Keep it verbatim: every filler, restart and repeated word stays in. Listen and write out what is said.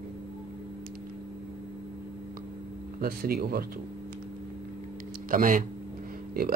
على three over two. تمام. يبقى.